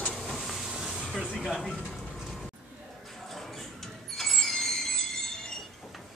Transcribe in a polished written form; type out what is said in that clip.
थोड़ी सी गाली।